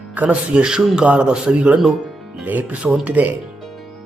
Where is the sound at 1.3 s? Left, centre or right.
Centre.